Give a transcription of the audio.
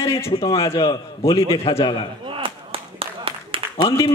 छुटौँ आज, भोलि देखा जाला। अन्तिम।